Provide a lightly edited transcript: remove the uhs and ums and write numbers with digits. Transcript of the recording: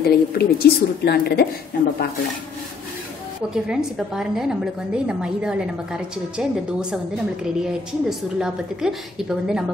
இதில் எப்படி வச்சு சுருட்டலான்றதை நம்ம பார்க்கலாம். ஓகே ஃப்ரெண்ட்ஸ், இப்போ பாருங்கள், நம்மளுக்கு வந்து இந்த மைதாவில் நம்ம கரைச்சி வச்ச இந்த தோசை வந்து நம்மளுக்கு ரெடி ஆயிடுச்சு. இந்த சுருளாப்பத்துக்கு இப்போ வந்து நம்ம